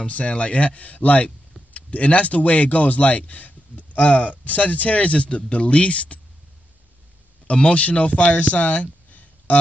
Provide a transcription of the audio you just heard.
I'm saying? Like, and that's the way it goes. Like, Sagittarius is the least emotional fire sign.